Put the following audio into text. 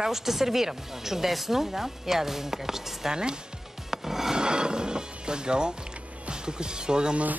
Ще сервирам. Чудесно. Да. Я да видим как ще стане. Как, Гало? Тук си слагаме.